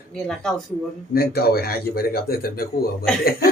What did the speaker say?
นี่ล่ะ90 19ไปหาหยิบไปได้ครับเด้อท่านแม่ครูเอาเบิด